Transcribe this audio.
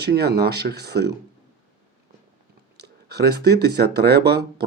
Наших сил. Хреститися треба.